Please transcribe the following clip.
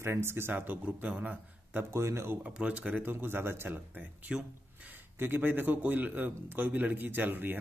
Friends के साथ हो, ग्रुप में हो ना, तब कोई उन्हें अप्रोच करे तो उनको ज़्यादा अच्छा लगता है। क्यों? क्योंकि भाई देखो, कोई भी लड़की चल रही है।